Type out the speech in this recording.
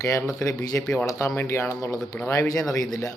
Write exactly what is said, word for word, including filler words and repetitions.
കേരളത്തിലെ B J P വളർത്താൻ വേണ്ടിയാണെന്നുള്ളത് പിണറായി വിജയൻ അറിയുന്നില്ല.